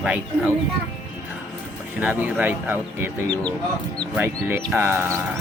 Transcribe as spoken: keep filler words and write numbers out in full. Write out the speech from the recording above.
Right out. Pag sinabing right out, ito yung right le- ah,